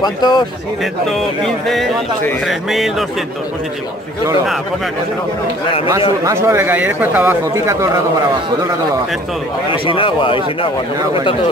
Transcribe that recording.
¿Cuántos? 115, 3.200 positivos. Solo. Nada, poca cosa. Más suave que ayer, cuesta abajo, pica todo el rato para abajo, todo el rato para abajo. Es todo. Y sin agua, y sin agua. Seguro que está todo.